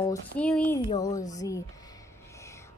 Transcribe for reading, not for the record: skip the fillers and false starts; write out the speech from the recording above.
Seriously.